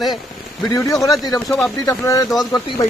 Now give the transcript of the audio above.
Video টিডিও করা যেরকম সব আপডেট আপনারা দেওয়ার করতে।